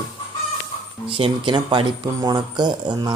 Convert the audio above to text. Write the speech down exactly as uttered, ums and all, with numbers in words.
ക്ഷമിക്കണം, പഠിപ്പ് മുണക്ക്.